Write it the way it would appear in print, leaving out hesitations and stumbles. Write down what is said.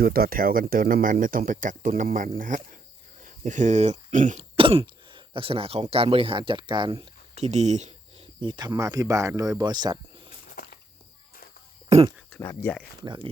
อยู่ต่อแถวกันเติมน้ำมันไม่ต้องไปกักตุนน้ำมันนะฮะ นี่คือ ลักษณะของการบริหารจัดการที่ดี มีธรรมาภิบาลโดยบริษัท ขนาดใหญ่แล้ว